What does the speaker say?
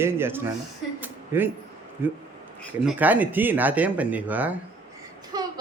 ఏం చేస్తున్నాను? నువ్వు కానీ తీ, నాతేం పని నీకు?